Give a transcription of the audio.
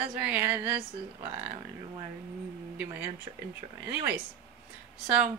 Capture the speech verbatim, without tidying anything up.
That's right, and this is why I don't want to do my intro, intro. Anyways, so.